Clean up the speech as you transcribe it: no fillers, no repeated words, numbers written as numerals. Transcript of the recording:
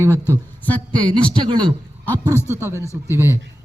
ಇವತ್ತು ಸತ್ಯ ನಿಷ್ಠೆಗಳು ಅಪ್ರಸ್ತುತವೆನಿಸುತ್ತಿವೆ.